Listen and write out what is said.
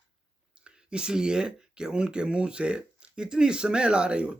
इसलिए कि उनके मुंह से इतनी स्मेल आ रही होती।